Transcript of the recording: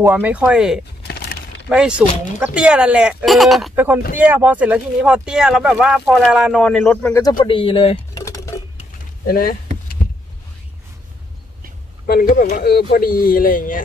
วไม่ค่อย ไม่สูงก็เตี้ยนั่นแหละ เออเป็นคนเตี้ยพอเสร็จแล้วทีนี้พอเตี้ยแล้วแบบว่าพอเวลานอนในรถมันก็จะพอดีเลย เห็นไหม มันก็แบบว่าเออพอดีอะไรอย่างเงี้ย